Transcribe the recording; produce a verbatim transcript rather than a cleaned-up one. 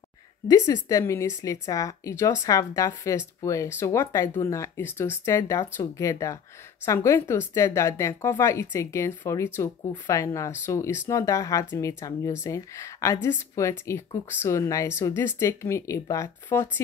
This is ten minutes later, you just have that first boil. So what I do now is to stir that together. So I'm going to stir that, then cover it again for it to cook final. So it's not that hard meat I'm using. At this point, it cooks so nice. So this take me about forty.